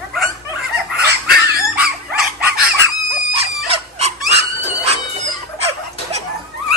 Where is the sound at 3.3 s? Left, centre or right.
Right.